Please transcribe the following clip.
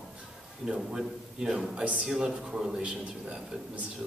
You know, I see a lot of correlation through that, but Mr.